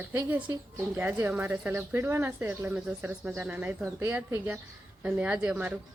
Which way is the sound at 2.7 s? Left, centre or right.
Centre.